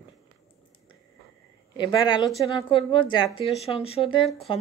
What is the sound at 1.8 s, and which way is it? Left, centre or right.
Speech, centre.